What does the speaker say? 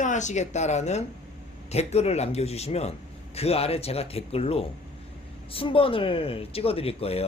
참여하시겠다라는 댓글을 남겨주시면 그 아래 제가 댓글로 순번을 찍어 드릴 거예요.